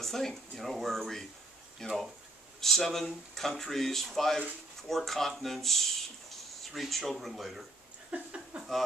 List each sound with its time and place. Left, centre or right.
0.0 s speech: centre
8.1 s speech: right